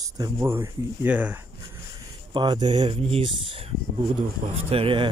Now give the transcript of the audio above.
С тобой я, падая вниз, буду повторять.